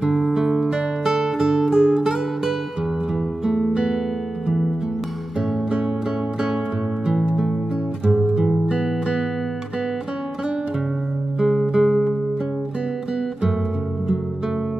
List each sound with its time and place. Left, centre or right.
0.1 s music: centre
3.7 s music: centre
7.2 s music: centre
8.1 s music: centre
11.3 s music: centre